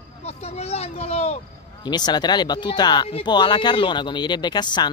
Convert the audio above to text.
Rimessa laterale battuta un po' alla Carlona, come direbbe Cassano.